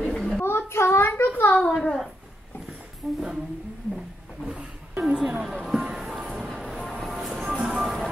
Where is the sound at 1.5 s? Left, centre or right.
Left.